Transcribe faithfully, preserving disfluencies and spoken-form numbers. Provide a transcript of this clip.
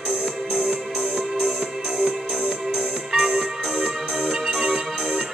(no speech)